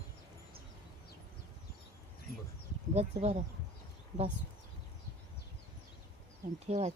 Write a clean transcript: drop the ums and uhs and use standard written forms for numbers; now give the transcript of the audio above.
गच्च भरा बस आणि ठेवा.